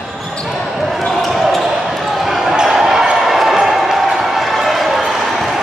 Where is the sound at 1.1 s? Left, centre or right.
Centre.